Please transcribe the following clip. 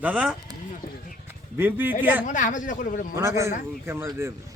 দাদা, বিএনপি কি ওনাকে ক্যামেরা দিয়ে।